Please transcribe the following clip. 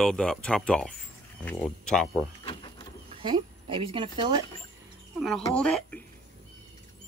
Filled up, topped off. A little topper. Okay, baby's gonna fill it. I'm gonna hold it.